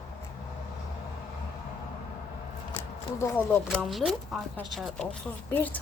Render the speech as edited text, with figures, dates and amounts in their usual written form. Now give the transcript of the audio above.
Bu da hologramlı. Arkadaşlar 31.